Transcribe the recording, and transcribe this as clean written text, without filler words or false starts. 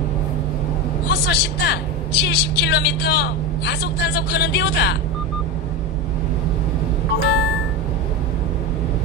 호소 식당 70km 과속 단속하는 데오다.